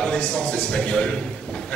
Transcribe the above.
Renaissance espagnole.